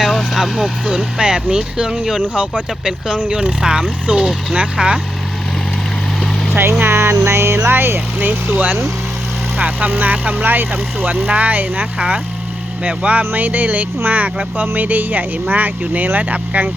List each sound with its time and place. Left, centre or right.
0.0 s vehicle: centre
0.3 s speech: centre
0.9 s speech: centre
2.3 s speech: right
6.8 s a sound: right
7.3 s a sound: right
7.7 s speech: right
11.9 s speech: centre